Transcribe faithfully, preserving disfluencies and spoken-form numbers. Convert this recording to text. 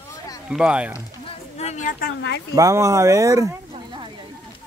Vaya. No me mira tan mal. Vamos a ver.